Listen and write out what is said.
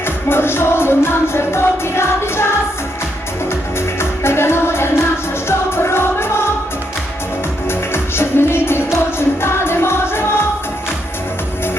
Може, школу нам вже покидати час. Така доля наша, що поробимо? Що змінити хочем, та не можемо.